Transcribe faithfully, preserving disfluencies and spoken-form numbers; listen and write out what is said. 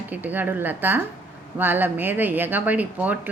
కిట్టుగాడు లత వాళ్ళ మీద ఎగబడి పోట్ల.